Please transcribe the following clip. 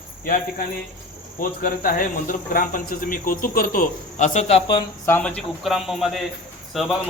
या ठिकाणी पोच करत आहे. मंद्रुप ग्रामपंचायतीचं मी कौतुक करतो. असंच आपण सामाजिक उपक्रमामध्ये सहभाग.